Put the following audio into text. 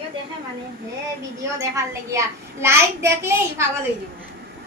দেখে মানে হে ভিডিও দেখার লাগিয়া লাইভ দেখলেই পাগল হয়ে যাব।